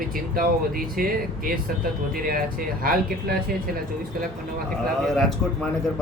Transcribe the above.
ચિંતાઓ વધી છે, કેસ સતત વધી રહ્યા છે. હાલ કેટલા છે? છેલ્લા 24 કલાકમાં નવા કેટલા આવ્યા? રાજકોટ મહાનગર.